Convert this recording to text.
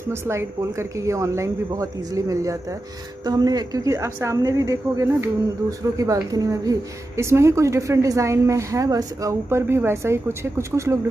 Christmas light बोल करके ये ऑनलाइन भी बहुत ईजिली मिल जाता है। तो हमने, क्योंकि आप सामने भी देखोगे ना दूसरों की बालकनी में भी, इसमें ही कुछ डिफरेंट डिज़ाइन में है, बस ऊपर भी वैसा ही कुछ है। कुछ कुछ लोग।